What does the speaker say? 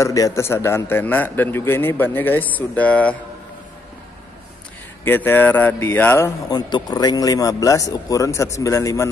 Di atas ada antena dan juga ini bannya guys sudah GT radial untuk ring 15 ukuran 195